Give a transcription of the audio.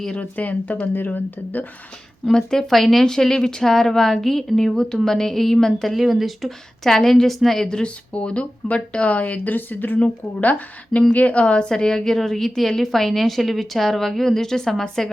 ಇರುತ್ತೆ ಅಂತ ಬಂದಿರುವಂಥದ್ದು. ಮತ್ತು ಫೈನಾನ್ಷಿಯಲಿ ವಿಚಾರವಾಗಿ ನೀವು ತುಂಬಾ ಈ ಮಂತಲ್ಲಿ ಒಂದಿಷ್ಟು ಚಾಲೆಂಜಸ್ನ ಎದುರಿಸ್ಬೋದು. ಬಟ್ ಎದುರಿಸಿದ್ರೂ ಕೂಡ ನಿಮಗೆ ಸರಿಯಾಗಿರೋ ರೀತಿಯಲ್ಲಿ ಫೈನಾನ್ಷಿಯಲಿ ವಿಚಾರವಾಗಿ ಒಂದಿಷ್ಟು ಸಮಸ್ಯೆಗಳು.